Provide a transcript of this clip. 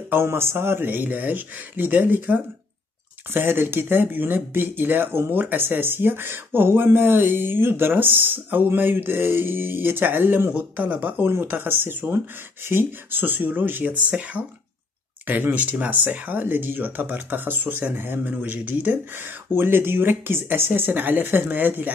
أو مسار العلاج. لذلك فهذا الكتاب ينبه إلى أمور أساسية، وهو ما يدرس أو ما يتعلمه الطلبة أو المتخصصون في سوسيولوجيا الصحة، علم اجتماع الصحة، الذي يعتبر تخصصا هاما وجديدا، والذي يركز أساسا على فهم هذه.